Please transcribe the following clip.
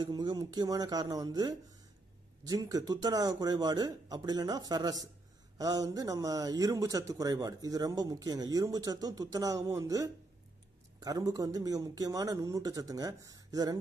இதுக்கு மிக முக்கியமான காரணம் வந்து ஜிங்க் துத்தநாக குறைபாடு, அப்படி இல்லைன்னா ஃபெரஸ், அதாவது வந்து நம்ம இரும்பு சத்து குறைபாடு. இது ரொம்ப முக்கியங்க. இரும்பு சத்தும் துத்தநாகமும் வந்து கரும்புக்கு வந்து மிக முக்கியமான நுண்ணூட்ட சத்துங்க. இதை ரெண்டு.